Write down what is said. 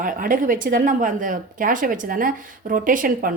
அடகு வச்சு தானே நம்ம அந்த கேஷை வச்சு தானே ரொட்டேஷன்.